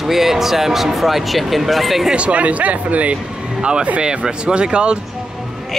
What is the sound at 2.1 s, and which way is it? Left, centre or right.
Speech, right.